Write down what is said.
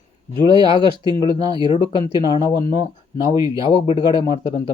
July August ತಿಂಗಳಿನ ಎರಡು ಕಂತಿನ ಹಣವನ್ನು ನಾವು ಯಾವಾಗ ಬಿಡುಗಡೆ ಮಾಡ್ತಾರೆ ಅಂತ.